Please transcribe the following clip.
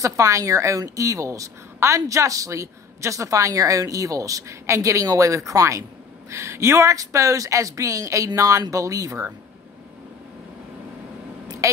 Justifying your own evils, unjustly justifying your own evils and getting away with crime. You are exposed as being a non-believer.